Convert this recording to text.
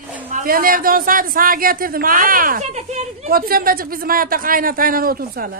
Ben evde olsaydı sana getirdim ha. Koçsen becik bizim hayatta kaynatayla otursalar.